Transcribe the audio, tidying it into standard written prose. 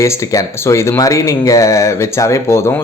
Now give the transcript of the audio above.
Waste can. So இது மாதிரி நீங்கள் வச்சாவே போதும்.